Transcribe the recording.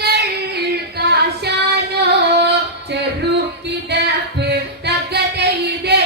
കാശാനോ ചെറുക്കിടപ്പ് തകതൈതേ.